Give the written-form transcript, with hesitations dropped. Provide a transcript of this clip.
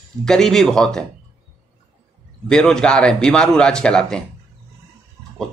गरीबी बहुत है, बेरोजगार हैं, बीमारू राज कहलाते हैं।